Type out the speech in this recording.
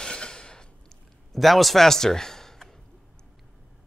That was faster.